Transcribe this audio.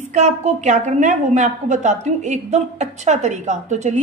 इसका आपको क्या करना है वो मैं आपको बताती हूँ, एकदम अच्छा तरीका। तो चलिए।